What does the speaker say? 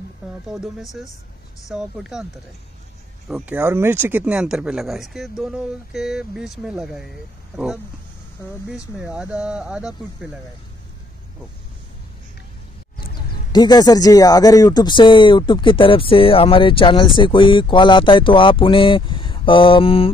पौधों में से 1.25 फुट का अंतर है। ओके, और मिर्च कितने अंतर पे लगाए? इसके दोनों के बीच में लगाए, मतलब बीच में आधा आधा फुट पे लगाए। ठीक है सर जी, अगर यूट्यूब की तरफ से, हमारे चैनल से कोई कॉल आता है तो आप उन्हें।